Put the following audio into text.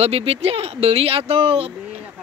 Bibitnya beli atau? Beli.